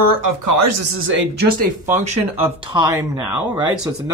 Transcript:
Of cars. This is just a function of time now, right? So it's a